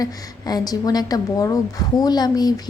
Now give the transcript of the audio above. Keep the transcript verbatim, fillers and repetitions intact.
জীবনে একটা বড় ভুল আমি।